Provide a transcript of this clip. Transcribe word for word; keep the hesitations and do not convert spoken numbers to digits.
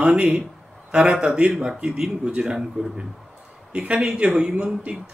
ধানে তারা তাদের বাকি দিন গুজরান করবেন। এখানে যে হৈমন্তিক।